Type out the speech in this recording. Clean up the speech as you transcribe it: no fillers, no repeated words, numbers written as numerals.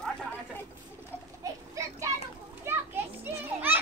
X자로 공격 개시!